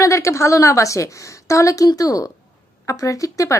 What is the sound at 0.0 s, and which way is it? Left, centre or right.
A woman's voice, left.